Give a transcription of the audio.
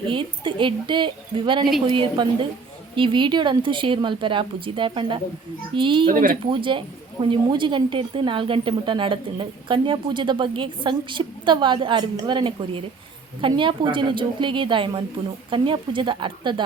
ಏತ್ ಎಡ್ಡೆ ವಿವರಣೆ ಕೊರಿಯೆರ್ ಪಂದ್ ಈ ವಿಡಿಯೋಡಂತೂ ಶೇರ್ ಮಲ್ಪೆರೆ ಆಪುಜಿ. ದಾಯೆ ಪಂಡ ಈ ಒಂಜಿ ಪೂಜೆ ಒಂಜಿ 3 ಗಂಟೆ 4 ಗಂಟೆ ಮುಟ್ಟ ನಡತುಂಡು. ಕನ್ಯಾ ಪೂಜೆದ ಬಗ್ಗೆ ಸಂಕ್ಷಿಪ್ತವಾದ ಆರ್ ವಿವರಣೆ ಕೊರಿಯೆರ್. ಕನ್ಯಾ ಪೂಜೆನ ಜೋಕ್ಲೆಗೆ ದಾಯೆ ಮನ್ಪುನು, ಕನ್ಯಾ ಪೂಜೆದ ಅರ್ಥ.